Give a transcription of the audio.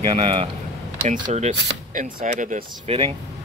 Gonna insert it inside of this fitting.